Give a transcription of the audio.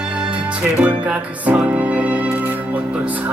대체 뭘까 그 선배 어떤.